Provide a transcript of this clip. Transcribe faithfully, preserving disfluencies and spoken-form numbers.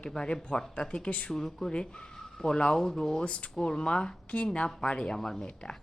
একেবারে ভর্তা থেকে শুরু করে পোলাও, রোস্ট, কোরমা, কি না পারে আমার মেয়েটা।